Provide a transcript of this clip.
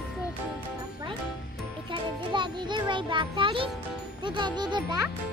Because I did it right back, Daddy? Did I did it back?